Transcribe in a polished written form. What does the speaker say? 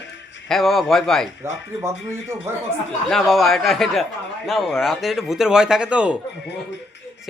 হ্যাঁ বাবা, ভয় পাই। রাত্রে বাথরুমে যেতেও ভয় পাচ্ছ? না বাবা, এটা এটা না বাবা, রাতে একটু ভূতের ভয় থাকে তো।